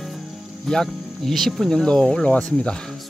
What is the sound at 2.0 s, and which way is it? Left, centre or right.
Speech, left.